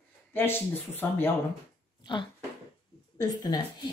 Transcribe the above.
Ver şimdi susam yavrum. Al. Üstüne.